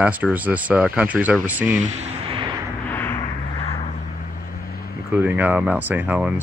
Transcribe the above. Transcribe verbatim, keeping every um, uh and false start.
Disasters this uh, country's ever seen, including uh, Mount Saint Helens.